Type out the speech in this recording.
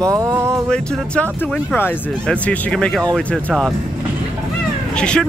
All the way to the top to win prizes. Let's see if she can make it all the way to the top. She should.